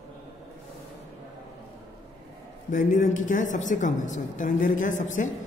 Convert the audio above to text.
बैंगनी रंग की क्या है, सबसे कम है, सॉरी तरंग दैर्ध्य क्या है, सबसे।